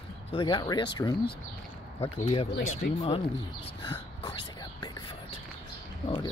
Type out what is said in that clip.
So they got restrooms. Luckily we have a restroom on wheels. Of course they got Bigfoot. Oh, look at